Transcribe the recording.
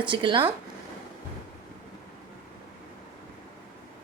வச்சுக்கலாம்.